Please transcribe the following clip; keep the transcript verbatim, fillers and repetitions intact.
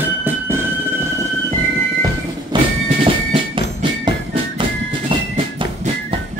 (no speech)